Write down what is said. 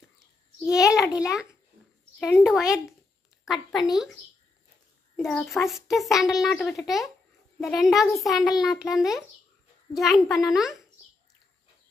7 அடியில் 2 wire cut பண்ணி இந்த first sandal not விட்டுட்டு இந்த ரெண்டாவது சாண்டல் நாட்லேருந்து ஜாயின் பண்ணணும்.